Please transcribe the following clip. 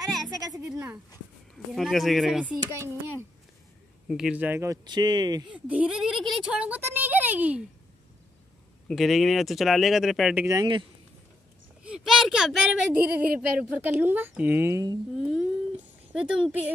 अरे ऐसे कैसे गिरना? और कैसे गिरेगा? सीखा ही नहीं है। गिर जाएगा बच्चे। धीरे धीरे के लिए छोड़ूंगा तो नहीं गिरेगी। गिरेगी नहीं तो चला लेगा, तेरे पैर टिक जाएंगे। पैर क्या, पैर मैं धीरे धीरे पैर ऊपर कर लूंगा। तो तुम।